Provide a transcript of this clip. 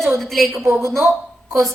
ചോദ്യത്തിലേക്ക് പോകുന്നു.